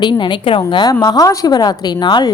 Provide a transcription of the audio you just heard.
அப்படின்னு நினைக்கிறவங்க மகா சிவராத்திரி நாள்.